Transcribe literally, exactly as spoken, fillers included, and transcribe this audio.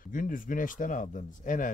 Gündüz güneşten aldığınız enerji